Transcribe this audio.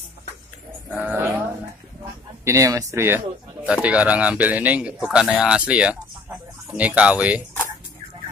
Ini ya Mas Bro ya. Tadi karena ngambil ini bukan yang asli ya. Ini KW.